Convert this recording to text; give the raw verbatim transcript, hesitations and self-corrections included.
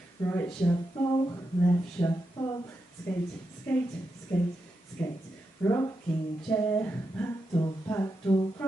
Right shuffle, left shuffle, skate, skate, skate, skate. Rocking chair, paddle, paddle,